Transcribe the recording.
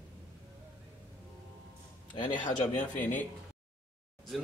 يعني حاجة bien finie.